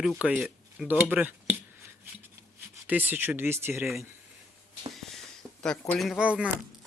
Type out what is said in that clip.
Хрюкає добре. 1200 гривень. Так, колінвал на